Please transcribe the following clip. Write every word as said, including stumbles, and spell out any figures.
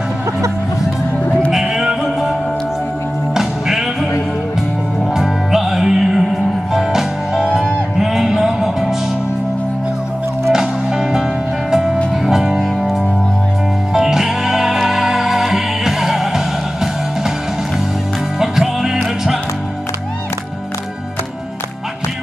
Never, ever lie to you. Mm, not much. Yeah, yeah. Caught in a trap. I can't.